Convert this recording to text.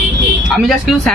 আমি জাস্ট কিছু।